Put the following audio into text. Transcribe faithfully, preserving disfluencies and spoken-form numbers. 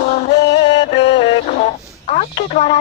आपके द्वारा।